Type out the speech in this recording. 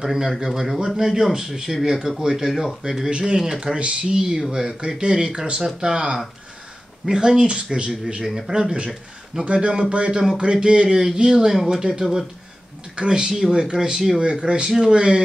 Например, говорю, вот найдем себе какое-то легкое движение, красивое, критерий красота, механическое же движение, правда же? Но когда мы по этому критерию делаем вот это вот красивое, красивое, красивое,